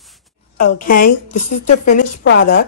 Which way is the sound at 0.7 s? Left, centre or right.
Left.